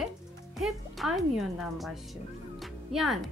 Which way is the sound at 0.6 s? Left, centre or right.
Centre.